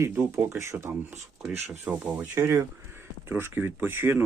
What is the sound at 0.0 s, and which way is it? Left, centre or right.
Speech, right.